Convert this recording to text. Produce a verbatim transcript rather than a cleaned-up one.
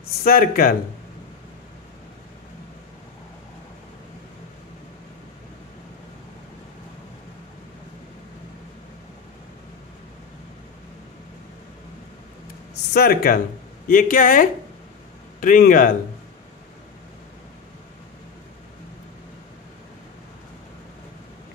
Circle. Circle. ये क्या है? ट्रिंगल।